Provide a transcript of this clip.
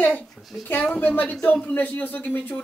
Mi can't remember the dumpling that she used to give me through.